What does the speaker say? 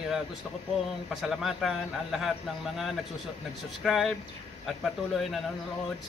Gusto ko pong pasalamatan ang lahat ng mga nag-subscribe at patuloy na nanonood.